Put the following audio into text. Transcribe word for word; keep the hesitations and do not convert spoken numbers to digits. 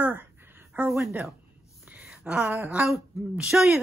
Her, her window. Uh, I'll show you.